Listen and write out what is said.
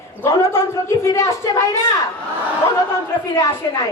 গণতন্ত্র কি ফিরে আসছে ভাইরা? গণতন্ত্র ফিরে আসে নাই।